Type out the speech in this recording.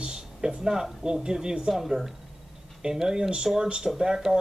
If not, we'll give you thunder. A million swords to back our